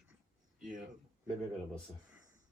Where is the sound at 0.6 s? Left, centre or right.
Right.